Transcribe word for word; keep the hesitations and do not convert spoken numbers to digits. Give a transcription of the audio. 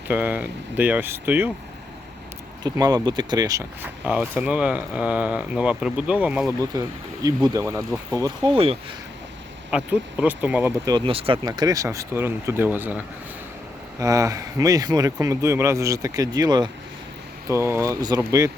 Е, де я ось стою, тут мала бути криша. А оця нова, е, нова прибудова мала бути, і буде вона двохповерховою, а тут просто мала бути односкатна криша в сторону туди озера. Е, Ми йому рекомендуємо, раз вже таке діло, то зробити.